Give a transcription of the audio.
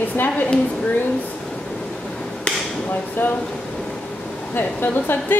Snap it in these grooves, like so. Okay, so it looks like this.